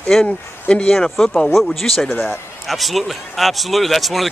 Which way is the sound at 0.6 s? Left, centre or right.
Left.